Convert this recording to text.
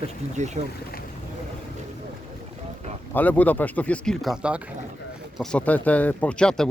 Też 50. Ale Budapesztów jest kilka, tak? To są te porciate.